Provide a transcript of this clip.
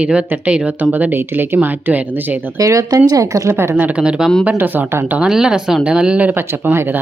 28, 29 ഡേറ്റിലേക്ക് മാറ്റുമായിരുന്നു ചെയ്തത്. 75 ഏക്കറിൽ പരന്ന് കിടക്കുന്ന ഒരു വമ്പൻ റിസോർട്ടാണ് കേട്ടോ. നല്ല രസമുണ്ട്, നല്ലൊരു പച്ചപ്പും ഹരിത.